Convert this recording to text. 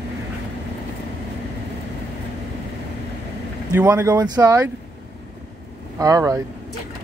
You want to go inside? All right.